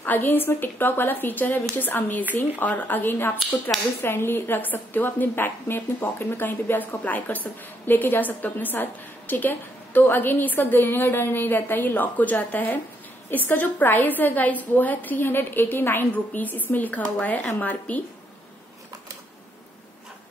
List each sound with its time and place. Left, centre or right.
0.0 s a woman's voice: left